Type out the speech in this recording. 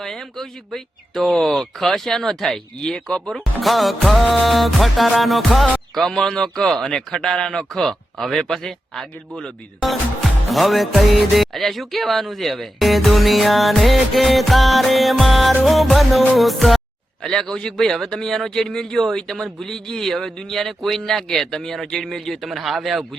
એમ કૌશિકભાઈ, તો ખ શાનો થાય એ કપરું? ખ ખ ખટારાનો ખ. કમળનો ક અને ખટારાનો ખ. હવે પછી આગળ બોલો બીજું. હવે કહી દે. અલ્યા, શું કહેવાનું છે હવે? દુનિયાને કે તારે મારું બનવું. અલ્યા કૌશિકભાઈ, હવે તમે એનો ચેડ મેલજો, એ તમને ભૂલી ગઈ. હવે દુનિયાને કોઈ ના કે તમે એનો ચેડ મેલજો, તમને હાવે હાવ ભૂલી.